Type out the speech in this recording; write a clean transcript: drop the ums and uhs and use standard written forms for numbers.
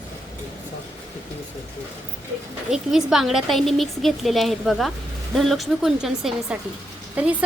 21 बांगड्या ताईंनी मिक्स घेतलेल्या आहेत बघा धनलक्ष्मी कुंचन सेवेसाठी. तर ही.